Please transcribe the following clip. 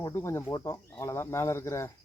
மட்டும் கொஞ்சம் போட்டோம், அவ்வளோதான். மேலே இருக்கிற